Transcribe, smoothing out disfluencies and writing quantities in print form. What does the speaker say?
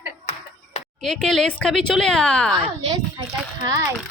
কে k less খাবি চলে আয়। লেস খাই খাই খাই।